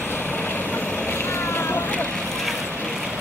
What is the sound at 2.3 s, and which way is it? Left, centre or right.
Boat, centre.